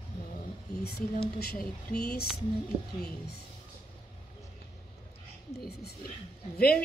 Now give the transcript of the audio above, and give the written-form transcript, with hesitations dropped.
Oh, easy lang po siya i-twist ng i-twist. This is it. Very